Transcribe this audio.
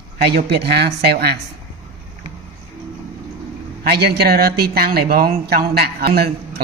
ហើយយកពាក្យថា save as ហើយយើងជ្រើសរើសទីតាំងដែលបងចង់ដាក់នៅ។